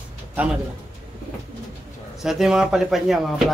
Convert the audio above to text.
Tama, di ba? So ito yung mga palipad niya, mga.